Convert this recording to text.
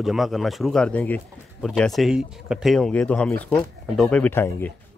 जमा करना शुरू कर देंगे और जैसे ही इकट्ठे होंगे तो हम इसको अंडों पे बिठाएंगे।